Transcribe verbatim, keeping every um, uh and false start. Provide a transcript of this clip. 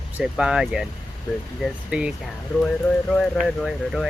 ใช่บาเยินบุนเดสลีการวยรวยรวยรวยรวยรวยรวย.